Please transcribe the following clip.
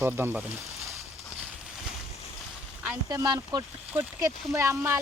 చూద్దాం పదండి. అంటే మన కొట్టుకెత్తుకుపోయి అమ్మాలి.